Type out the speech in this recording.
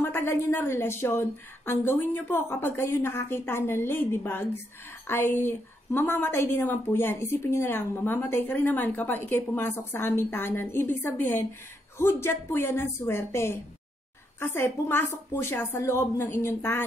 Matagal nyo na relasyon, ang gawin nyo po kapag kayo nakakita ng ladybugs ay mamamatay din naman po yan. Isipin nyo na lang, mamamatay ka rin naman kapag ikay pumasok sa aming tahanan. Ibig sabihin, hudyat po yan ng swerte. Kasi pumasok po siya sa loob ng inyong tahanan.